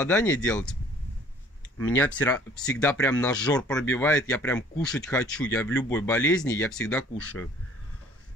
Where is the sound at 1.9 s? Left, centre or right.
Centre.